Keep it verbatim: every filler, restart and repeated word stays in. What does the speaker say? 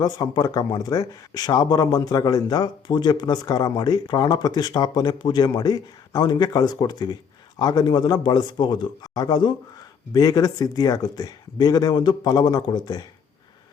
ಸಂಪರ್ಕ ಮಾಡಿದ್ರೆ ಶಾಬರ ಮಂತ್ರಗಳಿಂದ ಪೂಜೆ ಪುನಸ್ಕಾರ ಮಾಡಿ, ಪ್ರಾಣ ಪ್ರತಿಷ್ಠಾಪನೆ ಪೂಜೆ ಮಾಡಿ ನಾವು ನಿಮಗೆ ಕಳಿಸ್ಕೊಡ್ತೀವಿ. ಆಗ ನೀವು ಅದನ್ನು ಬಳಸಬಹುದು. ಆಗ ಅದು ಬೇಗನೆ ಸಿದ್ಧಿಯಾಗುತ್ತೆ, ಬೇಗನೆ ಒಂದು ಫಲವನ್ನು ಕೊಡುತ್ತೆ.